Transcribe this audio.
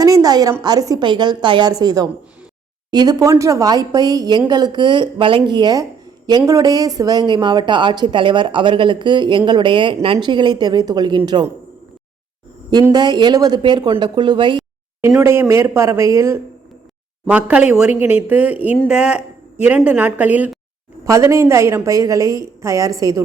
15,000 அரிசி பைகள் தயார் செய்தோம். இது போன்ற வாய்ப்பை எங்களுக்கு வழங்கிய எங்களுடைய சிவகங்கை மாவட்ட ஆட்சித்தலைவர் அவர்களுக்கு எங்களுடைய நன்றிகளை தெரிவித்துக் கொள்கின்றோம். இந்த 70 பேர் கொண்ட குழுவை என்னுடைய மேற்பார்வையில் மக்களை ஒருங்கிணைத்து இந்த 2 நாட்களில் 15,000 பயிர்களை தயார் செய்துள்ளோம்.